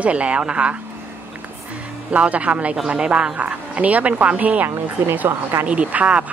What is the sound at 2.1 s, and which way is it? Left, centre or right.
Speech, right.